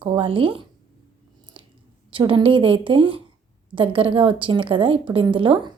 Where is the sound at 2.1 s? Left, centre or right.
Centre.